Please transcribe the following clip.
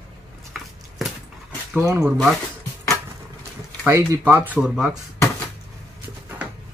Stone ஒரு box, 5G பாப்ஸ் ஒரு box.